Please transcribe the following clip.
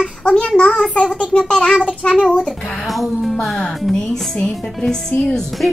Oh, minha nossa, eu vou ter que me operar, vou ter que tirar meu útero. Calma, nem sempre é preciso.